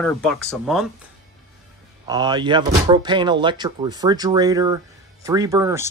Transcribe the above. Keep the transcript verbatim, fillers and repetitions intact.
hundred bucks a month. Uh, you have a propane electric refrigerator, three burner